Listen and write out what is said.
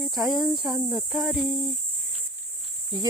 자연산 느타리. 이게.